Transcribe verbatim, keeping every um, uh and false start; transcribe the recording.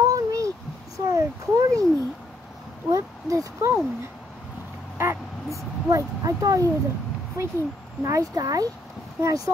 Followed me, started recording me with this phone. At this, like, I thought he was a freaking nice guy, and I saw.